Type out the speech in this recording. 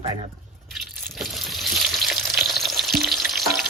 ไปนะครับ